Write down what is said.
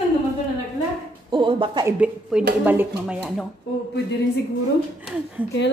Naman ito nalaglag. Oo, baka pwede ibalik mamaya, no? Oo, pwede rin siguro. Kaya.